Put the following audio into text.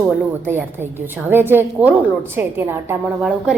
લુવો તૈયાર થઈ ગયું છે. હવે જે કોરો લોટ છે તેના અટામણવાળું કરી.